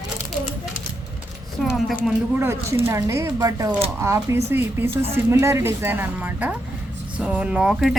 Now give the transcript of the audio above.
So అంతకు ముందు కూడా వచ్చిందండి, బట్ ఆ పీసు ఈ పీసు సిమిలర్ డిజైన్ అనమాట. So locket.